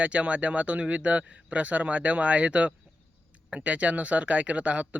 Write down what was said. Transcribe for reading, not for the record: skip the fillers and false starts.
माध्यमातून विविध प्रसारमाध्यम आहेत, त्याच्यानुसार काय करत आहात.